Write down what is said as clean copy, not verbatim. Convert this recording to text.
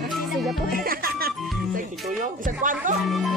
Sige po. Sa kwanto?